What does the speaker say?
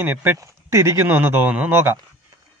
പെട്ടിരിക്കുന്നു എന്ന് തോന്നുന്നു, നോക്കാം.